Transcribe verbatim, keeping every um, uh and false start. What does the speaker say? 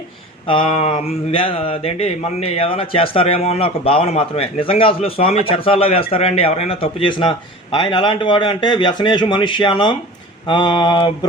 ఆ, వే- అదేంటి మనల్ని ఏమైనా చేస్తారేమో అన్న ఒక భావన మాత్రమే. నిజంగా అసలు స్వామి చెరసాల్లో వేస్తారండి ఎవరైనా తప్పు చేసినా? ఆయన ఎలాంటి వాడు అంటే వ్యసనేషు మనుష్యానం ఆ,